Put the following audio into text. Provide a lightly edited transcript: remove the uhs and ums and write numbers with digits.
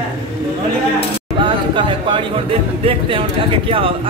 आ चुका है पानी और देखते हैं और आगे क्या।